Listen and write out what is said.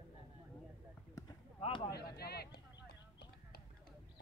वाह।